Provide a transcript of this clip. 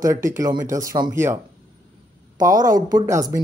30 kilometers from here. Power output has been